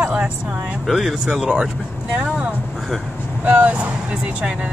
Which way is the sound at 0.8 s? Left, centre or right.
Centre.